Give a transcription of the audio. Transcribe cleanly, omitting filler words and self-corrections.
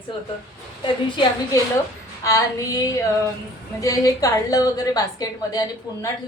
होतं. त्या दिवशी आम्ही गेलो आणि म्हणजे हे काढलं वगैरे बास्केटमध्ये आणि पुन्हा.